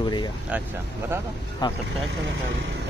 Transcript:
भैया। अच्छा बता दो। हाँ। सब्सक्राइब।